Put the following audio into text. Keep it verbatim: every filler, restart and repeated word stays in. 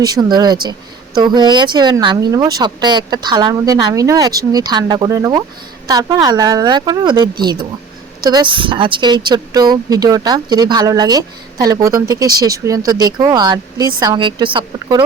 সুন্দর হয়েছে। তো হয়ে গেছে, এবার নামিয়ে নেবো। সবটাই একটা থালার মধ্যে নামিয়ে নেবো, একসঙ্গে ঠান্ডা করে নেবো, তারপর আলাদা আলাদা করে ওদের দিয়ে দেবো। তো ব্যাস, আজকের এই ছোট্ট ভিডিওটা যদি ভালো লাগে তাহলে প্রথম থেকে শেষ পর্যন্ত দেখো, আর প্লিজ আমাকে একটু সাপোর্ট করো।